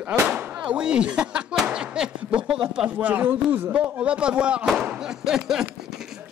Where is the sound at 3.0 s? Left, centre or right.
Right; by 5.7 s centre.